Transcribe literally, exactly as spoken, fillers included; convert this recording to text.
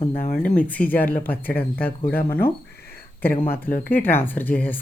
ఉందామండి. Mixie జార్లో పచ్చడి అంతా కూడా మనం తిరగమాతలోకి ట్రాన్స్ఫర్ చేసేసుకుందాం.